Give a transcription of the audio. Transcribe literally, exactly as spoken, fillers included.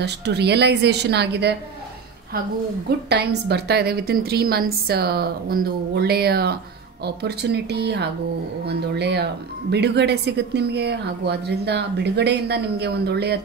ಅಷ್ಟು ರಿಯಲೈಸೇಷನ್ ಆಗಿದೆ ಹಾಗೂ ಗುಡ್ ಟೈಮ್ಸ್ ಬರ್ತಾ ಇದೆ. Within three months ಒಂದು ಒಳ್ಳೆಯ ಆಪರ್ಚುನಿಟಿ ಹಾಗೂ ಒಂದೊಳ್ಳೆಯ ಬಿಡುಗಡೆ ಸಿಗುತ್ತೆ ನಿಮಗೆ. ಹಾಗೂ ಅದರಿಂದ ಬಿಡುಗಡೆಯಿಂದ ನಿಮಗೆ ಒಂದೊಳ್ಳೆಯ.